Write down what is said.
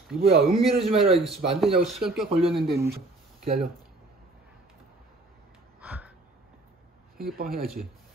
이보야, 은미를 좀 해라. 이거 만드냐고 시간 꽤 걸렸는데. 기다려. 생일빵 해야지.